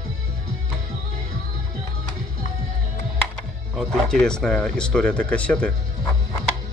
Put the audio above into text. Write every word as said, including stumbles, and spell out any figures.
Вот интересная история этой кассеты.